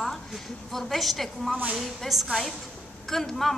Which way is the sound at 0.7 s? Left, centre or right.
Centre.